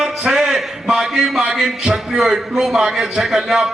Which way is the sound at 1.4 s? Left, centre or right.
Centre.